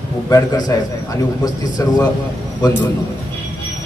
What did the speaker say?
उब्याडकर साहेब आणि उपस्थित सर्व बंधूंनो.